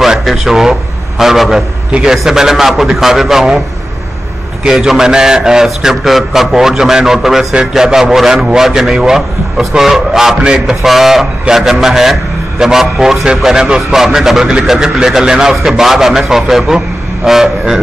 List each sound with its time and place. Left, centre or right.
0.0 s a man's voice: centre
1.9 s a man's voice: centre
4.6 s a man's voice: centre